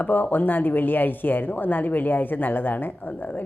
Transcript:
അപ്പോൾ 1-ാം തീയതി വെള്ളിയാഴ്ചയായിരുന്നു. 1-ാം തീയതി വെള്ളിയാഴ്ച നല്ലതാണ്.